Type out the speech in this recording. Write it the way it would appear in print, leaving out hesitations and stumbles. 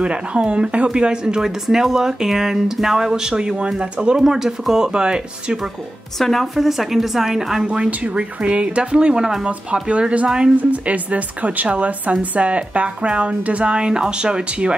it at home. I hope you guys enjoyed this nail look, and now I will show you one that's a little more difficult but super cool. So now for the second design, I'm going to recreate definitely one of my most popular designs is this Coachella sunset background design. I'll show it to you.